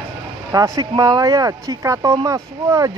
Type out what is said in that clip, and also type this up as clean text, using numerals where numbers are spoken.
Tasikmalaya, Cikatomas. Wah,